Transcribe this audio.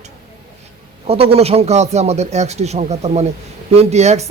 কতগুলো সংখ্যা আছে আমাদের? এক্সটি সংখ্যা, তার মানে 20x।